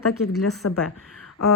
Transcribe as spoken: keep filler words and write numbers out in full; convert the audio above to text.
Так як для себе.